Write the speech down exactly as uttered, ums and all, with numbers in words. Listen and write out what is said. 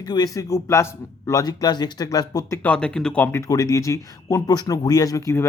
S Q plus logic class, extra class, প্রত্যেকটা অধ্যায় কিন্তু কমপ্লিট করে দিয়েছি। কোন প্রশ্ন ঘুরিয়ে আসবে, কীভাবে।